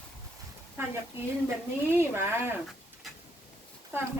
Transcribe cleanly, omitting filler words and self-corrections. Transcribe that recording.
ถ้าอยากกินแบบนี้มา สั่ง